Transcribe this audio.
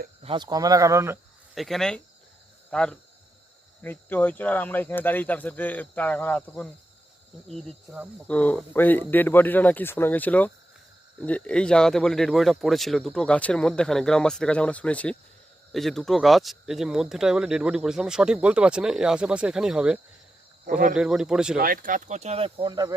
ঘাস কমে না, কারণ এখানেই তার মৃত্যু হয়েছিল আর আমরা এখানে দাঁড়িয়ে তার সাথে তার এখন এতক্ষণ দিচ্ছিলাম। তো ওই ডেড বডিটা নাকি শোনা গেছিলো যে এই জায়গাতে বলে ডেড বডিটা পড়েছিল দুটো গাছের মধ্যেখানে, গ্রামবাসীদের কাছে আমরা শুনেছি। এই যে দুটো গাছ, এই যে মধ্যেটায় বলে ডেড বডি পড়েছিল, আমরা সঠিক বলতে পারছি না, এই আশেপাশে এখানেই হবে কোথাও ডেড বডি পড়েছিল। লাইট কাজ করছে না, তাই ফোনটা।